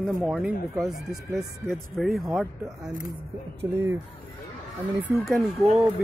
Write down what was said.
In the morning, because this place gets very hot, and actually, I mean, if you can go